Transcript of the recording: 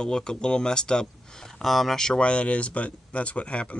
Look a little messed up. I'm not sure why that is, but that's what happens.